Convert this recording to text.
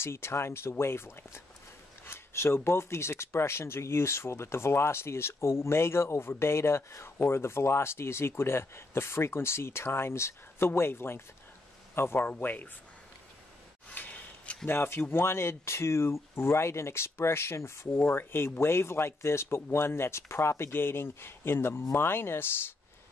Times the wavelength. So both these expressions are useful, that the velocity is omega over beta, or the velocity is equal to the frequency times the wavelength of our wave. Now, if you wanted to write an expression for a wave like this, but one that's propagating in the minus